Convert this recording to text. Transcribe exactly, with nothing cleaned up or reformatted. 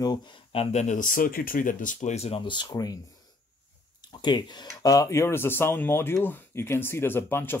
And then there's a circuitry that displays it on the screen. Okay, uh, here is the sound module. You can see there's a bunch of